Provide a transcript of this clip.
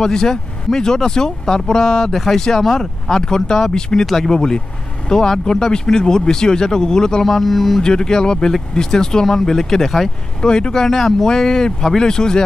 বাজিছে। আমি য'ত আছোঁ তাৰ পৰা দেখাইছে আমাৰ 8 ঘণ্টা 20 মিনিট লাগিব বুলি। তো 8 ঘণ্টা 20 মিনিট বহুত বেছি হৈ যায়। তো গুগলত অলপমান যিহেতুকে অলপ বেলেগ ডিষ্টেঞ্চটো অলপমান বেলেগকৈ দেখায়, তো সেইটো কাৰণে মই ভাবি লৈছোঁ যে।